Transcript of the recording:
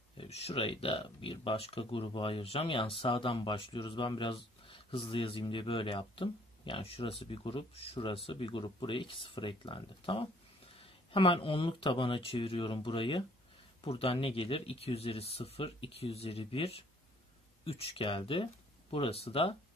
Şurayı da bir başka gruba ayıracağım. Yani sağdan başlıyoruz. Ben biraz hızlı yazayım diye böyle yaptım. Yani şurası bir grup, şurası bir grup. Buraya 2 0 eklendi. Tamam. Hemen onluk tabana çeviriyorum burayı. Buradan ne gelir? 2 üzeri 0, 2 üzeri 1, 3 geldi. Burası da